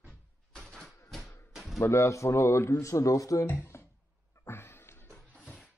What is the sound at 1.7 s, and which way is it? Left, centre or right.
Speech, left.